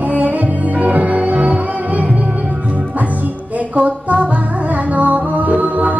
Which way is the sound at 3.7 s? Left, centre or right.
Right.